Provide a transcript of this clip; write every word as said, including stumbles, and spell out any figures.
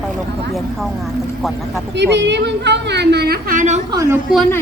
ไปลงทะเบียนเข้างานกันก่อนนะคะทุกคน พี่พี่ที่เพิ่งเข้างานมานะคะ น้องขอรบกวนหน่อย.